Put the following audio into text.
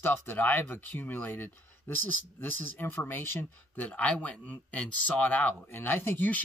Stuff that I've accumulated. This is information that I went and sought out, and I think you